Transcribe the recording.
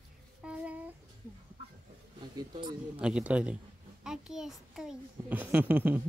Hola. Aquí estoy, dice. Aquí estoy, sí. Aquí estoy.